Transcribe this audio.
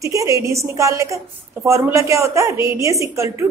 ठीक है, रेडियस निकालने का तो फॉर्मूला क्या होता है, radius equal to